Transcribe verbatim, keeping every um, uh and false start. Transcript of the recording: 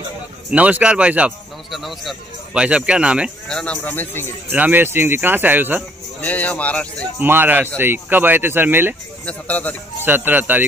नमस्कार भाई साहब। नमस्कार नमस्कार। भाई साहब क्या नाम है? मेरा नाम रमेश सिंह है। रमेश सिंह जी, कहाँ से आए हो सर? मैं यहाँ महाराष्ट्र से। महाराष्ट्र से ही। कब आए थे सर मेले? मैं सत्रह तारीख। सत्रह तारीख।